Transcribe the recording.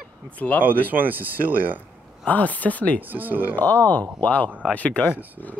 It's lovely. Oh, this one is Sicilia. Ah, Sicily. Sicily. Oh, wow. I should go. Sicily.